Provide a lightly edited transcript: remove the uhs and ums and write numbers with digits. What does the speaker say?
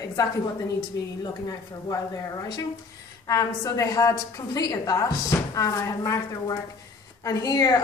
Exactly what they need to be looking out for while they are writing. So they had completed that and I had marked their work. And here